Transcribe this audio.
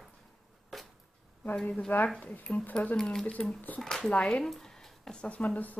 Weil, wie gesagt, ich finde Personal ein bisschen zu klein, als dass man das